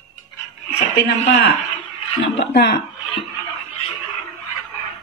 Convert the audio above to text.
Seperti nampak? Nampak tak?